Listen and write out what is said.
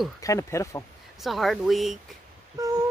Kind of pitiful. It's a hard week.